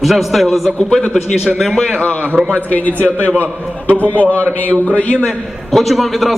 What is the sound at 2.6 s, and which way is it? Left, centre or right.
A man's voice, left.